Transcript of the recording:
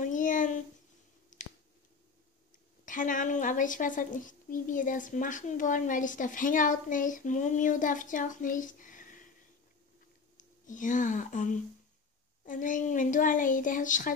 Abonnieren. Keine Ahnung, aber ich weiß halt nicht, wie wir das machen wollen, weil ich darf Hangout nicht, Momio darf ich auch nicht. Ja, deswegen, wenn du eine Idee hast, schreib.